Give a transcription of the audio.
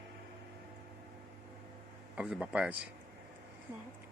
아버지도 맛봐야지. 네.